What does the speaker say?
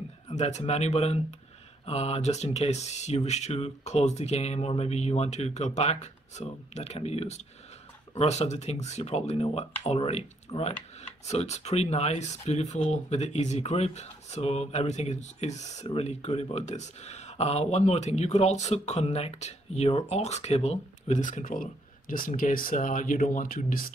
And that's a menu button, just in case you wish to close the game or maybe you want to go back, so that can be used. Rest of the things you probably know already, right? So it's pretty nice, beautiful, with the easy grip. So everything is really good about this. One more thing, you could also connect your aux cable with this controller, just in case you don't want to